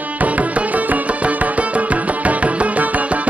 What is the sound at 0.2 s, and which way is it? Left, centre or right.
Music, right.